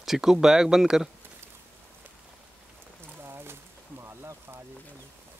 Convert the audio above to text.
चीकू bag बंद कर। Bag संभाला खा जाएगा।